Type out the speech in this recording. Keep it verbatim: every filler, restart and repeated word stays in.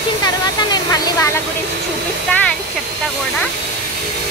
వచ్చిన తర్వాత నేను మళ్ళీ వాళ్ళ గురించి చూపిస్తా అండ్ చెప్తా కూడా.